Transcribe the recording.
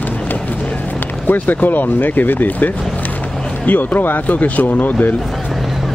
Queste colonne che vedete, io ho trovato che sono del